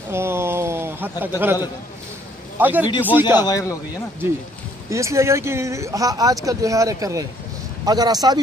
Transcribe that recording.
हद तक गलत है। अगर वीडियो बहुत ज़्यादा वायरल हो गई है ना जी, इसलिए कि हाँ आजकल जो है कर रहे हैं, अगर असाबी।